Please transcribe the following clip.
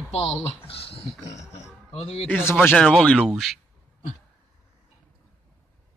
Palla. Io sto facendo pochi luci.